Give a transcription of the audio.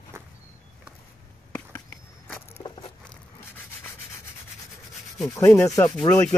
And clean this up really good.